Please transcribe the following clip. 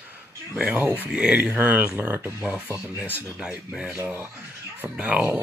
Man, hopefully Eddie Hearns learned the motherfucking lesson tonight, man. From now